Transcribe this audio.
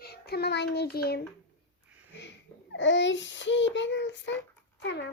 Tamam anneciğim. Şey ben alsam. Tamam.